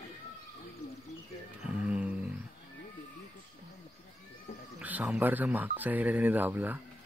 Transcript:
सांबारचा मागचा एरिया त्यांनी दाबला.